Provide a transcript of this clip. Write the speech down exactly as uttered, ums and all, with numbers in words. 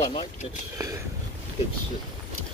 Mate, it's, it's.